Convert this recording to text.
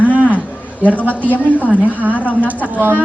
เดี๋ยวเรามาเตรียมกันก่อนนะคะ เรานับจาก